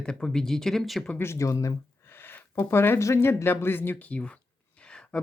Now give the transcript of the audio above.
Победителем чи побіжденним. Попередження для близнюків.